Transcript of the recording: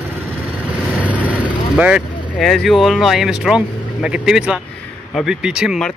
But as you all know I am strong, मैं कितनी भी चला। अभी पीछे मर।